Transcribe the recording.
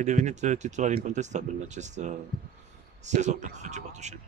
Ai devenit titular incontestabil în acest sezon pentru FC Botoșani.